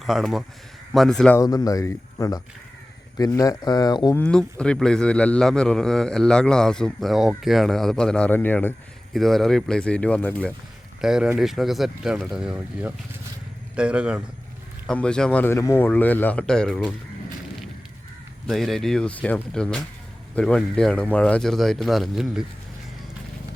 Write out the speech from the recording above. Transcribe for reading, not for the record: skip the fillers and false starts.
കാണുമ്പോൾ മനസ്സിലാവുന്നുണ്ടായിരിക്കും. വേണ്ട. പിന്നെ ഒന്നും റീപ്ലേസ് ചെയ്തില്ല. എല്ലാ മിറർ, എല്ലാ ഗ്ലാസും ഓക്കെയാണ്. അത് 16 തന്നെയാണ്. ഇതുവരെ റീപ്ലേസ് ചെയ്യേണ്ടി വന്നിട്ടില്ല. ടയർ കണ്ടീഷനൊക്കെ സെറ്റാണ് കേട്ടോ. നോക്കിയാൽ ടയറൊക്കെ കാണാം. 50 ശതമാനത്തിന് മുകളിൽ എല്ലാ ടയറുകളും ഉണ്ട്. ധൈര്യമായിട്ട് യൂസ് ചെയ്യാൻ പറ്റുന്ന ഒരു വണ്ടിയാണ്. മഴ ചെറുതായിട്ട് നനഞ്ഞിട്ടുണ്ട്.